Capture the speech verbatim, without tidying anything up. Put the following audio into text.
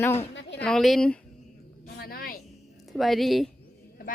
น้องน้องลิน น้องมาน้อย สบายดี